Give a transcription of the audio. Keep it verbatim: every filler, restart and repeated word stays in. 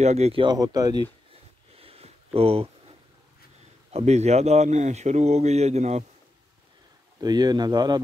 आगे क्या होता है जी। तो अभी ज़्यादा आने शुरू हो गई है जनाब। तो ये नज़ारा।